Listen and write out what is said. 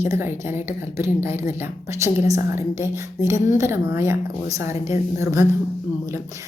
എനിക്കത് കഴിക്കാനായിട്ട് താല്പര്യം ഉണ്ടായിരുന്നില്ല. പക്ഷേങ്കിൽ സാറിന്റെ നിരന്തരമായ സാറിന്റെ നിർബന്ധം മൂലം.